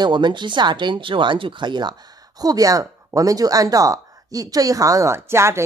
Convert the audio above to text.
我们织下针织完就可以了。后边我们就按照这一行啊加针。